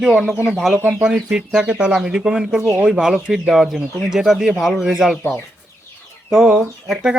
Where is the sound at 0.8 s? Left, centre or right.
Right.